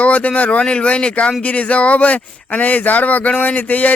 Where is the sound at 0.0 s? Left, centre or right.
Left.